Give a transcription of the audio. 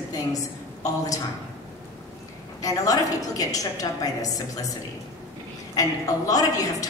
Things all the time. And a lot of people get tripped up by this simplicity. And a lot of you have